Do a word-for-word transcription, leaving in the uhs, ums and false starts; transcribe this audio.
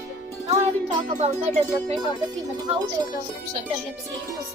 Now I will talk about the development of the female. How the uh, female develops.